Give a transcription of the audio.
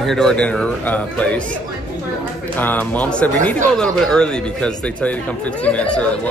Here to our dinner place. Mom said we need to go a little bit early because they tell you to come 15 minutes early.